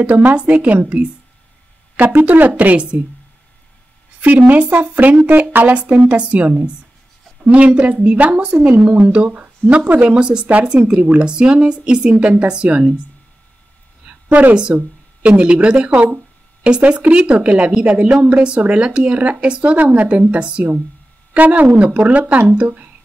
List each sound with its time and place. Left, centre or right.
0.2 s a woman's voice: right
4.2 s a woman's voice: right
10.0 s a woman's voice: centre
14.0 s a sound: right
15.2 s a woman's voice: right